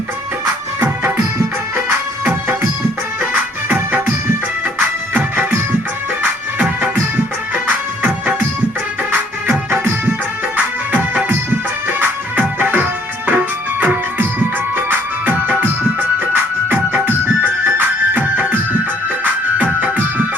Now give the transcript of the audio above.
(no speech)